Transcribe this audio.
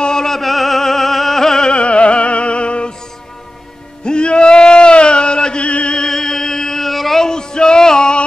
Որպես երկիր։